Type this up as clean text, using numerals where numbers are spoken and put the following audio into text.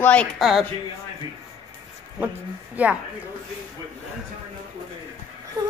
Like, yeah.